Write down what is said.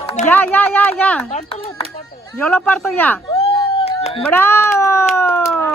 Ya, ya, ya, ya. Yo lo parto ya. ¡Bravo!